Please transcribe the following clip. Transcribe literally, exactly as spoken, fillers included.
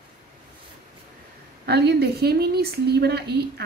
Alguien de Géminis, Libra y